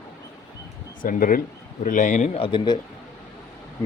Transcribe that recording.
സെൻറ്ററിൽ ഒരു ലൈനിൽ അതിന്റെ.